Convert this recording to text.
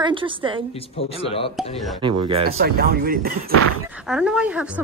Interesting. He's posted up anyway. Anyway, guys. I saw down, you idiot. I don't know why you have so